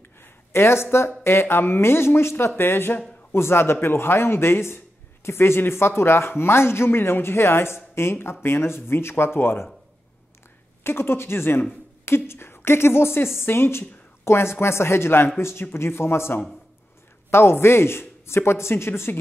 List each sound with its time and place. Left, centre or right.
0.2 s a sound: left
0.9 s a man's voice: left
10.8 s a man's voice: left